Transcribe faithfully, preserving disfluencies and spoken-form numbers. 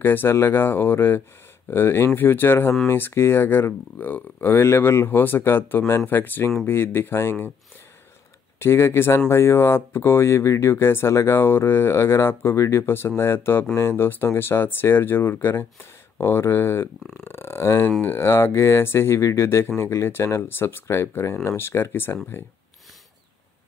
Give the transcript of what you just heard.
कैसा लगा और इन फ्यूचर हम इसकी अगर अवेलेबल हो सका तो मैन्युफैक्चरिंग भी दिखाएंगे। ठीक है किसान भाइयों, आपको ये वीडियो कैसा लगा और अगर आपको वीडियो पसंद आया तो अपने दोस्तों के साथ शेयर ज़रूर करें और आगे ऐसे ही वीडियो देखने के लिए चैनल सब्सक्राइब करें। नमस्कार किसान भाई।